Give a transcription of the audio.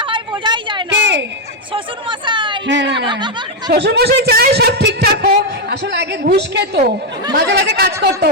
হয় বোঝাই যায় না। কে? শ্বশুর মশাই। হ্যাঁ, শ্বশুর মশাই চায় সব ঠিকঠাক হোক। আসলে আগে ঘুষ খেত, মাঝে মাঝে কাজ করতো।